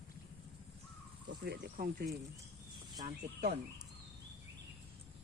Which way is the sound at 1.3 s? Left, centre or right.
Right.